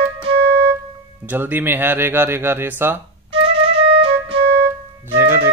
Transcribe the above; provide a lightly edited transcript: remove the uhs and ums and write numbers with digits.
जल्दी में है, रेगा रेगा रेसा, रेगा।